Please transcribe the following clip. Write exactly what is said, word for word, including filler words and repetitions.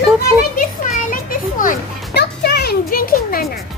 Look, I like this one. I like this one. Doctor and drinking Nana.